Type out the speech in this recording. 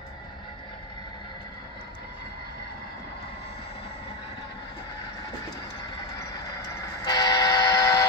(no speech)